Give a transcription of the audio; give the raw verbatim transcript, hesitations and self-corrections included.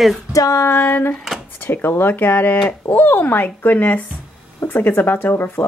Is done. Let's take a look at it. Oh my goodness. Looks like it's about to overflow.